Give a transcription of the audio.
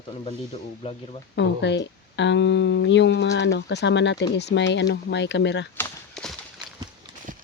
Ito ng bandido o vlogger ba? Okay. Ang yung mga ano kasama natin is may ano, may kamera.